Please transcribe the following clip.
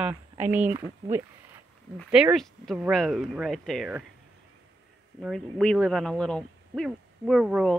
I mean, there's the road right there. We live on a little, we're rural.